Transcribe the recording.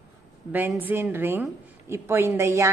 Benzene ring. இப்போ இந்த